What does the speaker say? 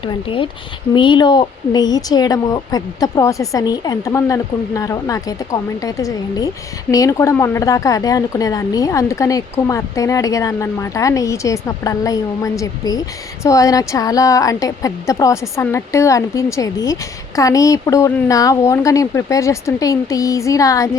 28. మీలో నెయ్యి చేయడము పెద్ద ప్రాసెస్ అని ఎంతమంది అనుకుంటున్నారో నాకైతే కామెంట్ అయితే చేయండి. నేను కూడా మొన్నటిదాకా అదే అనుకునేదాన్ని. అందుకనే ఎక్కువ మా అత్తయ్యనే అడిగేదాన్ని అనమాట, నెయ్యి చేసినప్పుడల్లా ఇవ్వమని చెప్పి. సో అది నాకు చాలా అంటే పెద్ద ప్రాసెస్ అన్నట్టు అనిపించేది. కానీ ఇప్పుడు నా ఓన్గా నేను ప్రిపేర్ చేస్తుంటే ఇంత ఈజీనా అని.